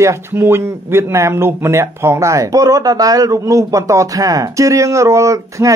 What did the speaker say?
ទះឈ្មួញវៀតណាមនោះម្នាក់ផងដែរ។ ពលរដ្ឋដដែលរូបនោះបន្តថា ជារៀងរាល់ថ្ងៃ។